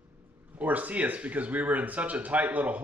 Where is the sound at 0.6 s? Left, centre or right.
Right.